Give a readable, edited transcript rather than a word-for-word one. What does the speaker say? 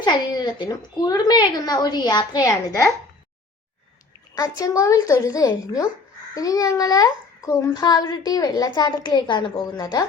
ശരീരത്തിനും കുളിർമയേകുന്ന ഒരു യാത്രയാണിത്. അച്ചൻകോവിൽ തൊഴുതു കഴിഞ്ഞു. ഇനി ഞങ്ങൾ കുംഭാവുരുട്ടി വെള്ളച്ചാട്ടത്തിലേക്കാണ് പോകുന്നത്.